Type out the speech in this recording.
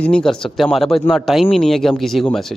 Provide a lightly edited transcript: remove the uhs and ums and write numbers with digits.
नहीं कर सकते, हमारे पास इतना टाइम ही नहीं है कि हम किसी को मैसेज।